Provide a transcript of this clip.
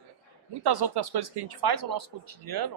Muitas outras coisas que a gente faz no nosso cotidiano.